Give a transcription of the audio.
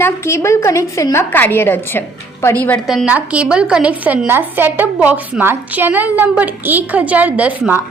Cable કનેક્શનમાં કાર્યરત છે. પરિવર્તનના કેબલ કનેક્શનના સેટઅપ બોક્સમાં ચેનલ નંબર 1010માં.